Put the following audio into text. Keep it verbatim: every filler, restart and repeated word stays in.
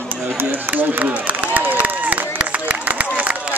Against Roseville.